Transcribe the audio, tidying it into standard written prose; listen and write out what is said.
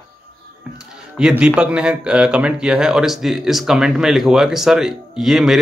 ये दीपक ने कमेंट किया है और इस कमेंट में लिखा हुआ है कि सर ये मेरे